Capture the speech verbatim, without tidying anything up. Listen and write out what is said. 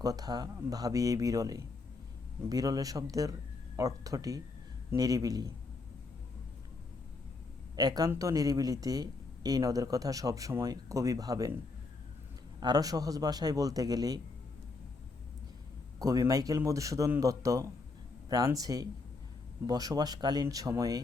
কথা ভাবি এই বিরলে। বিরলে শব্দের অর্থটি নিরিবিলি। একান্ত নিরিবিলিতে এই নদের কথা সবসময় কবি ভাবেন। আরও সহজ ভাষায় বলতে গেলে, কবি মাইকেল মধুসূদন দত্ত ফ্রান্সে বসবাসকালীন সময়ে।